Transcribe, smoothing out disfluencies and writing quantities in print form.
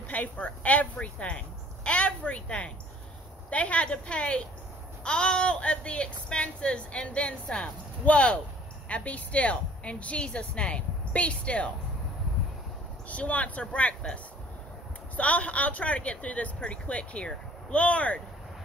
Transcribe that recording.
Pay for everything. Everything. They had to pay all of the expenses and then some. Whoa. Now be still. In Jesus' name. Be still. She wants her breakfast. So I'll try to get through this pretty quick here. Lord.